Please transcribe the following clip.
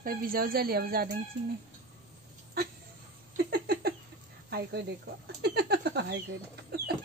ओमफ्राय बिजावजालियाबो जादों थिंनै। हाय देखो, हाय देखो।